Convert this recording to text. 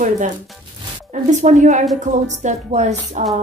For them. And this one here are the clothes that was